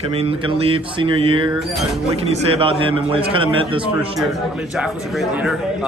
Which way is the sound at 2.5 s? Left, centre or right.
Centre.